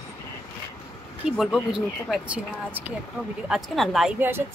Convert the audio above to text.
কি বলবো বুঝে উঠতে পারছি না। আজকে একটা ভিডিও, আজকে না লাইভে আসার।